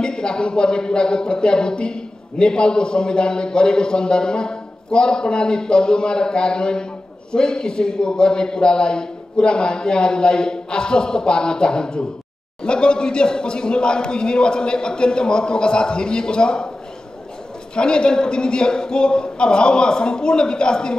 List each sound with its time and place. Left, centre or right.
0.0 s speech: left
17.7 s speech: left